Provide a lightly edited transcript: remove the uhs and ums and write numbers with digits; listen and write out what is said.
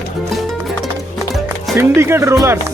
Syndicate rollers.